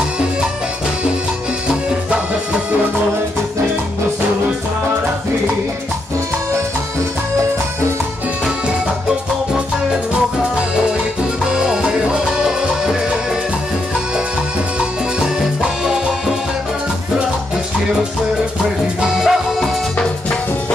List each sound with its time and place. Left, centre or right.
11.5 s music: centre
15.1 s music: centre
18.9 s music: centre